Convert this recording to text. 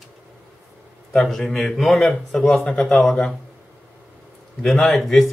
Также имеет номер, согласно каталога. Длина их